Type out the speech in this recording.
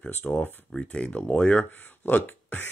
Pissed off, retained a lawyer. Look,